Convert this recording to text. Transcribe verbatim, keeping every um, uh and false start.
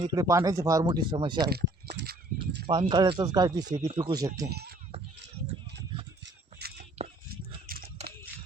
इकडे पाण्याची फार मोठी समस्या आहे. पानकाळ्यातच काय ती शेती पिकू शकते.